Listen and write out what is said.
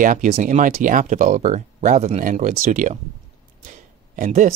App using MIT App Developer rather than Android Studio. And this